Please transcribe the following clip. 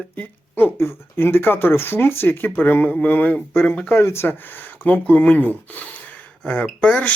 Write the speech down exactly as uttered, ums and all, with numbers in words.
І- Ну, індикатори функцій, які перем- перемикаються кнопкою меню. Е, Перший.